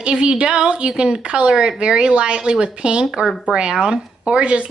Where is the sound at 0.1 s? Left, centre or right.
Right.